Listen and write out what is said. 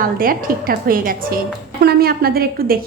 জাল দেওয়া ঠিকঠাক হয়ে গেছে। এখন আমি আপনাদের একটু দেখিয়ে